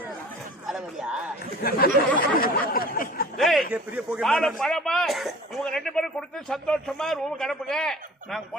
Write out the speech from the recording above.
தலைவலியா? டேய், பாலும் பழமா இவங்க ரெண்டு பேரும் கொடுத்து சந்தோஷமா ரூம் கிளம்புங்க. நாங்க.